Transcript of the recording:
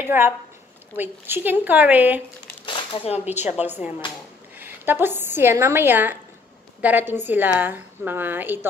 Wrap with chicken curry. Kasi mga vegetables na mamaya. Tapos yan, mamaya, darating sila mga 8.